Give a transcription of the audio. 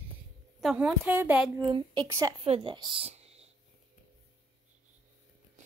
The whole entire bedroom except for this.